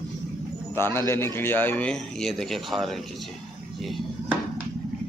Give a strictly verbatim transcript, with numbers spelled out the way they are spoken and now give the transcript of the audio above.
दाना लेने के लिए आए हुए हैं, ये देखे खा रहे हैं कीजिए ये।